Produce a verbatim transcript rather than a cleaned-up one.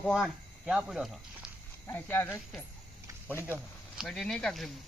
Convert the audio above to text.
કોણ? ક્યાં પડ્યો છો? આ ચાર રસ્તે. પડી ગયો છો? બધી નહીં કાકડી.